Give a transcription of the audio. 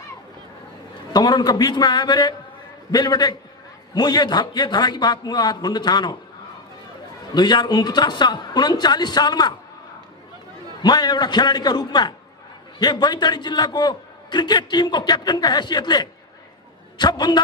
तमरनका बीचमा आयो भने बेलबटे म ये धराकी बात म आज भन्न चाहनु। 2049 साल, 39 सालमा म एउटा खेलाडीका रूपमा ये बैतडी जिल्लाको क्रिकेट टिमको क्याप्टनका हैसियतले सबभन्दा।